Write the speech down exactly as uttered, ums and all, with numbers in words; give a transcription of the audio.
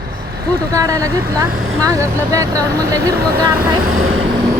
Photo काढायला घेतला. मागातलं background म्हणलं हिरवं गार आहे.